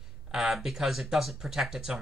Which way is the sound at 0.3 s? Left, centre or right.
Centre.